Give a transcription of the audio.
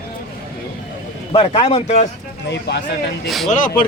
बरं, काय म्हणतस? नाही, 65 आणि ते.